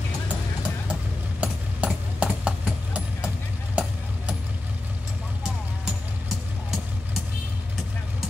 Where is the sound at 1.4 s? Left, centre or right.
Centre.